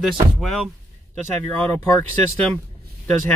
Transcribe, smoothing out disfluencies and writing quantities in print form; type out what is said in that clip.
This as well does have your auto park system, does have